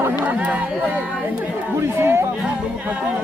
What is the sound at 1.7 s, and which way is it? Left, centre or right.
Speech, right.